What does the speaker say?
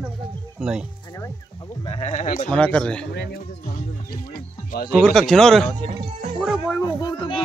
नहीं, मना कर रहे हैं। कुकुर कख छिन और?